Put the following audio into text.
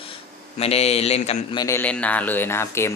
ไม่ได้เล่นกันไม่ได้เล่นนานเลยนะครับเกม